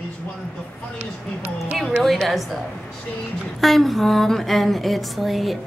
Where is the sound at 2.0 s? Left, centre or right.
Centre.